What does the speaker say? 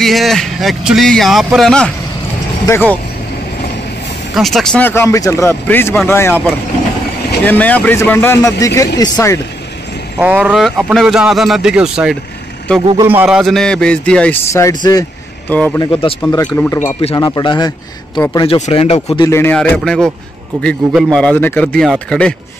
है एक्चुअली यहाँ पर है ना, देखो कंस्ट्रक्शन का काम भी चल रहा है, ब्रिज बन रहा है यहाँ पर, ये नया ब्रिज बन रहा है नदी के इस साइड, और अपने को जाना था नदी के उस साइड, तो गूगल महाराज ने भेज दिया इस साइड से, तो अपने को 10-15 किलोमीटर वापस आना पड़ा है। तो अपने जो फ्रेंड है वो खुद ही लेने आ रहे हैं अपने को, क्योंकि गूगल महाराज ने कर दिया हाथ खड़े।